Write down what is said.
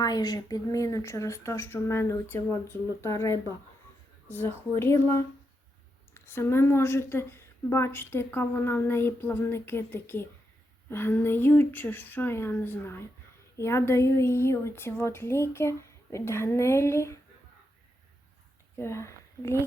Майже підміну через те, що в мене оця от золота риба захворіла. Саме можете бачити, яка вона в неї плавники такі гниють чи що, я не знаю. Я даю їй оці от ліки від гнилі. Ліки.